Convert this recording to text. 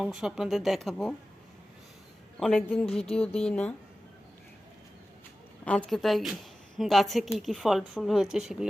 অংশ আপনাদের দেখাবো। অনেকদিন ভিডিও দিই না, আজকে তাই গাছে কি কি ফল ফুল হয়েছে সেগুলো।